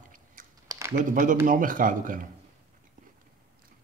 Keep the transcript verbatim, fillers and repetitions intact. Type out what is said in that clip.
Vai, vai dominar o mercado, cara.